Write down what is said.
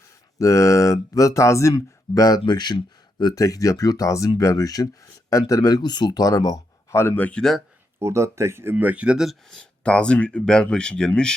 Ve tazim beyan etmek için tekit yapıyor. Tazim beyan etmek için. Entel meliku sultanen bak. Hali müekkide orada tek müekkidedir. Tazim beyan etmek için gelmiş.